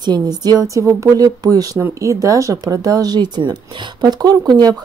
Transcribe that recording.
Сделать его более пышным и даже продолжительным. Подкормку необходимо.